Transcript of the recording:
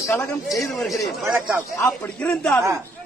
கலகம் செய்து வருகிறேன். வழக்கம். அப்படி இருந்தாலும்.